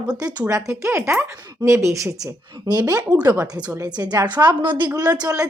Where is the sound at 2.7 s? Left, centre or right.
Right.